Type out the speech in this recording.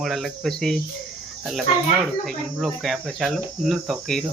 મોડા લગ પછી, એટલે પછી મોડું થઈ ગયું, બ્લોગ કંઈ આપણે ચાલુ નહોતો કર્યો.